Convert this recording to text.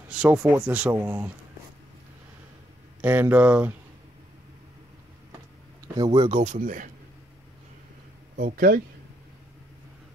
So forth and so on. And we'll go from there. Okay?